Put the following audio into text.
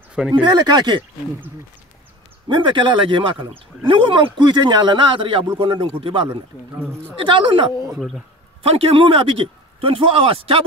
M bee le ka a ke. Miŋ be ke la a la jee, i maŋ a kalamuta. Niŋ wo maŋ kuu ite ɲaa la, niŋ a ye a tara i ye a bulu kono duŋ kutu, i be a loŋ na. I te a loŋ na. Fankee muumee a bi jee. 24 hours. Caaboo.